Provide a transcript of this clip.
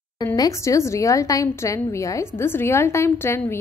And next is real-time trend VIs. This real-time trend